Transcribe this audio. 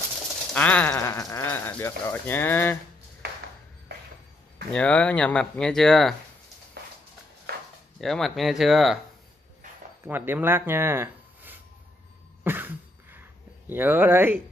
Được rồi nha. Nhớ nhà mặt nghe chưa? Nhớ mặt nghe chưa? Cái mặt điếm lác nha. Nhớ đấy.